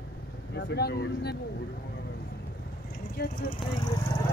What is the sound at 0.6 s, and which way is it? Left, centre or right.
Speech, left.